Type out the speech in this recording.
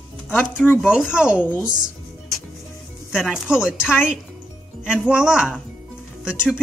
Up through both holes, then I pull it tight, and voila, the two